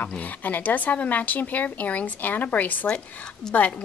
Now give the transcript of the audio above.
And it does have a matching pair of earrings and a bracelet, but